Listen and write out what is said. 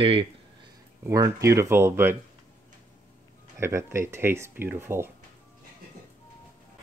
They weren't beautiful, but I bet they taste beautiful.